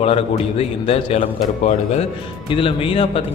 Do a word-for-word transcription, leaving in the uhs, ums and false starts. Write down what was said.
வளரக்கூடியது இந்த சேலம் கருப்பு ஆடுகள். இதில் மெயினாக பார்த்தீங்க.